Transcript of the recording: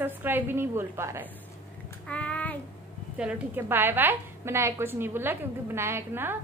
Subscribe भी नहीं बोल पा रहा है। चलो ठीक है, बाय बाय। विनायक कुछ नहीं बोला क्योंकि विनायक ना।